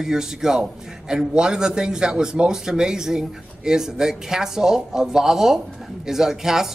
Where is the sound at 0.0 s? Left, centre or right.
Centre.